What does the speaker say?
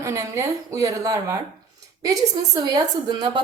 Önemli uyarılar var. Bir cismin sıvıya atıldığında